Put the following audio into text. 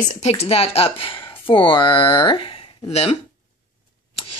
Picked that up for them.